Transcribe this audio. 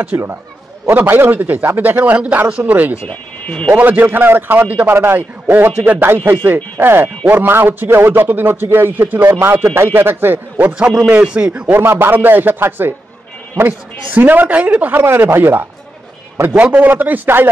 ছিল না, ও তো ভাইরাল হইতে চাইছে। আপনি দেখেন ও এখন কিন্তু আরো সুন্দর হয়ে গেছে। ও বলে জেলখানায় ওরা খাবার দিতে পারে নাই, ও হচ্ছে গিয়ে ডাইল খাইছে। হ্যাঁ, ওর মা হচ্ছে গিয়ে, ও যতদিন হচ্ছে গিয়ে ইসে ছিল, ওর মা হচ্ছে ডাইল খায় থাকছে, ওর সব রুমে এসি, ওর মা বারান্দায় এসে থাকছে। মানে সিনেমার কাহিনী তো হার মানে রে ভাইয়েরা, মানে গল্প বলার তো স্টাইল।